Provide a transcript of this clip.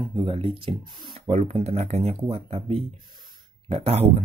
juga licin, walaupun tenaganya kuat tapi nggak tahu.